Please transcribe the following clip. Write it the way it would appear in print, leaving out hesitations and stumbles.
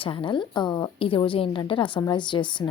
Channel. ఈరోజు ఏంటంటే రసం రైస్ చేస్తున్నాను.